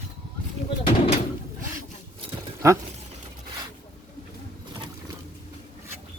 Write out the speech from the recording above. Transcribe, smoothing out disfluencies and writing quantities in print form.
ฮะ